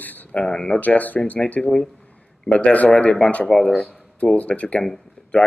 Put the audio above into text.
Node.js streams natively, but there's already a bunch of other tools that you can drag.